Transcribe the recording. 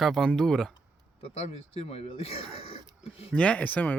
Така бандура. Та там іще май велика. Нє, се май.